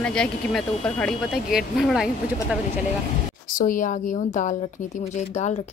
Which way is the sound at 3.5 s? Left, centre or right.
Left.